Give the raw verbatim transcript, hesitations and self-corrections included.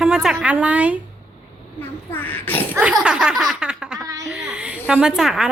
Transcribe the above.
ทำมาจากอะไร น้ำปลา อะไรอ่ะ ทำมาจากอะไร